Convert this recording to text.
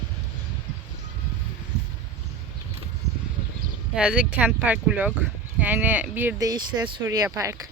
Birazcık Kent Park vlog. Yani bir deyişle Suriye Park.